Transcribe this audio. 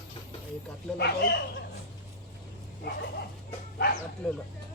એક આટલે લગાવી, એક આટલે.